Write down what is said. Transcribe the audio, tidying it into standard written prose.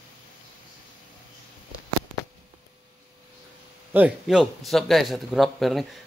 Hey, yo, what's up guys? Ito Grapper ni.